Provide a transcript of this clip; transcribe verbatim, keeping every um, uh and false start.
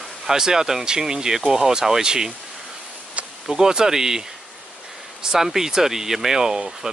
还是要等清明节过后才会清。不过这里山壁这里也没有坟。